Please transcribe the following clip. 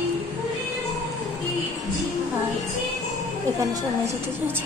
আর এখানে সব মেঝে টেঝে আছে।